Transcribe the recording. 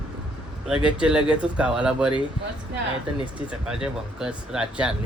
लगेचचे लगेचच खावाला बरी, नाही तर निसती सकाळचे भंकस रातच्या आणली.